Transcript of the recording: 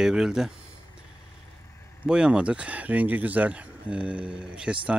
Devrildi. Boyamadık. Rengi güzel. Kestane.